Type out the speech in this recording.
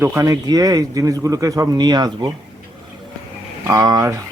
দোকানে গিয়ে এই জিনিসগুলোকে সব নিয়ে আসবো। আর